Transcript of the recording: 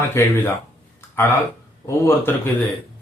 கேள்விதான். ஆனால் ஒவ்வொருத்தருக்கும் இது.